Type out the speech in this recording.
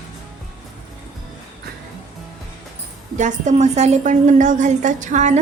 जास्त मसाले पण न घालता छान.